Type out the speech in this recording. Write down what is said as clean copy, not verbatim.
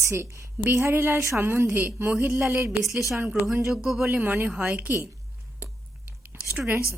বিহারীলাল সম্বন্ধে মোহিতলালের বিশ্লেষণ গ্রহণযোগ্য বলে মনে হয় কি? স্টুডেন্টস,